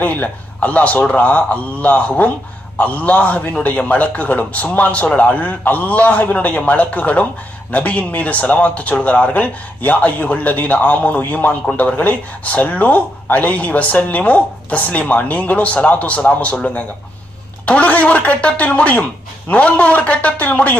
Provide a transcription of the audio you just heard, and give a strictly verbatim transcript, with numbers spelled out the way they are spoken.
இல்லை. அல்லாஹ் சொல்றான், அல்லாஹ்வும் அல்லாஹ்வினுடைய மலக்குகளும், சும்மான்னு சொல்லல, அல் அல்லாஹ்வினுடைய மலக்குகளும் நபியின் மீது ஸலவாத்து சொல்கிறார்கள். யா அய்யுஹல்லதீன ஆமனு, ஈமான் கொண்டவர்களே, சல்லு அலைஹி வஸல்லிமு தஸ்லீமா, நீங்களும் ஸலாத்து சலாமு சொல்லுங்க. தொழுகை ஒரு கட்டத்தில் முடியும், நோன்பு ஒரு கட்டத்தில் முடியும்.